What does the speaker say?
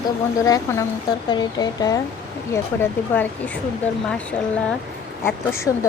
তো বন্ধুরা, এখন আমি তরকারিটা এটা ইয়ে করে দিব আর কি। সুন্দর মাশাআল্লাহ, এত সুন্দর।